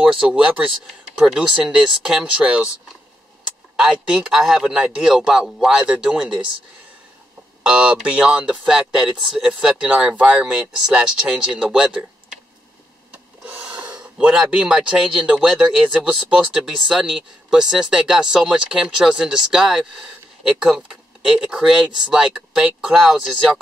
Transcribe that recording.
So whoever's producing this chemtrails, I think I have an idea about why they're doing this. Beyond the fact that it's affecting our environment slash changing the weather. What I mean by changing the weather is it was supposed to be sunny, but since they got so much chemtrails in the sky, it creates like fake clouds, as y'all.